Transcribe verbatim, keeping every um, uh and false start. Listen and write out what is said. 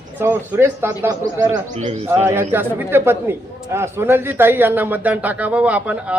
सौ सुरेश तात्यापूरकर अ, यांच्या सुविद्य पत्नी अ, सोनलजी ताई यांना मतदान टाकावं व आपण.